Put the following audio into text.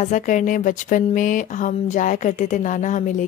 ताज़ा करने बचपन में हम जाया करते थे, नाना हमें ले।